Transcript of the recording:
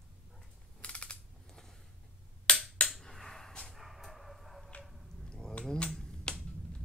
11.